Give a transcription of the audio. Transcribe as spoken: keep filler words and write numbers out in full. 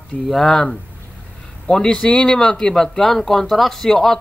Kondisi ini mengakibatkan kontraksi otot.